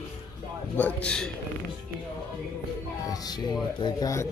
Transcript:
But let's see what they got.